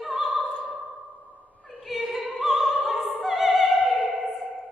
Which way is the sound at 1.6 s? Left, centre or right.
Centre.